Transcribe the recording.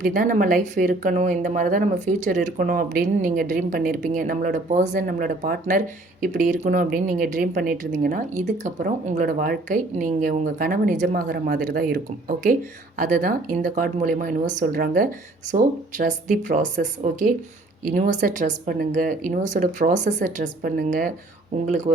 இப்படி தான் நம்ம லைஃப் இருக்கணும், இந்த மாதிரி தான் நம்ம ஃப்யூச்சர் இருக்கணும் அப்படின்னு நீங்கள் ட்ரீம் பண்ணியிருப்பீங்க. நம்மளோட பர்சன், நம்மளோட பார்ட்னர் இப்படி இருக்கணும் அப்படின்னு நீங்கள் ட்ரீம் பண்ணிட்டு இருந்தீங்கன்னா, இதுக்கப்புறம் உங்களோட வாழ்க்கை நீங்கள் உங்கள் கனவு நிஜமாகிற மாதிரி தான் இருக்கும். ஓகே, அதை தான் இந்த கார்டு மூலயமா யூனிவர்ஸ் சொல்கிறாங்க. So trust the process. Okay, யூனிவர்ஸை trust பண்ணுங்கள், யூனிவர்ஸோட ப்ராசஸை ட்ரஸ்ட் பண்ணுங்கள். உங்களுக்கு.